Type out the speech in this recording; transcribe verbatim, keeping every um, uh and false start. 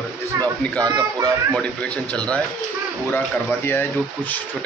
इसमें अपनी कार का पूरा मॉडिफिकेशन चल रहा है, पूरा करवा दिया है। जो कुछ छोटे।